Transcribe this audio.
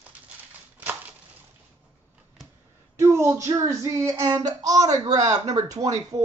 Dual jersey and autograph, number 24.